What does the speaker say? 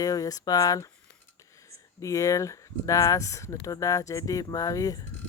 Yashpal, DL Das, Natwardas, Jaydeep, Mahavir.